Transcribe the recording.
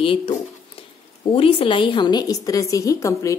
ये 2। पूरी सिलाई हमने इस तरह से ही कंप्लीट।